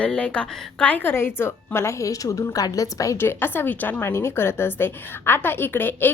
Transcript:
बदललंय का? काय करायचं? मला हे शोधून काढलंच पाहिजे, असा विचार मानिनी करत असते. आता इकडे एक.